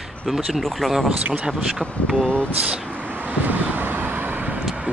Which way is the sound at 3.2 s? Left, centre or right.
Right.